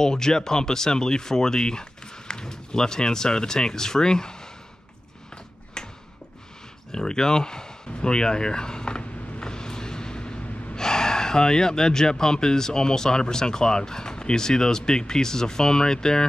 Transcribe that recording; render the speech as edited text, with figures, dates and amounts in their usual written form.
Whole jet pump assembly for the left-hand side of the tank is free. There we go. What do we got here? Yep, that jet pump is almost 100% clogged. You see those big pieces of foam right there?